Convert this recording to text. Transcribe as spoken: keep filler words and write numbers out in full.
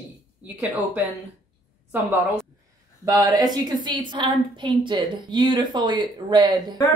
You can open some bottles. But as you can see, it's hand painted, beautifully red.